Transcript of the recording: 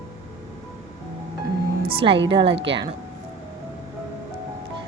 സ്ലൈഡുകളൊക്കെയാണ്.